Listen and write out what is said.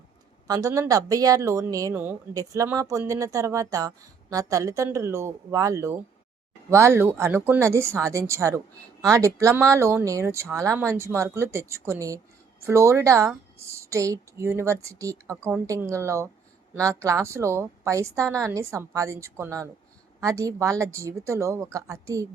1976లో నేను డిప్లొమా పొందిన తర్వాత నా తల్లిదండ్రులు వాళ్ళు అనుకున్నది సాధించారు. ఆ డిప్లొమాలో నేను చాలా మంచి మార్కులు తెచ్చుకుని Florida state university అకౌంటింగ్లో నా క్లాసులో పై స్థానాన్ని సంపాదించుకున్నాను. అది వాళ్ళ జీవితంలో ఒక అతి.